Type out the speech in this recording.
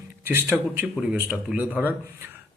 চেষ্টা করছি পরিবেশটা তুলে ধরার।